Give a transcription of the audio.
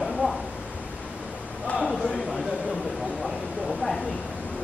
化，护身管是社会文化，不带对。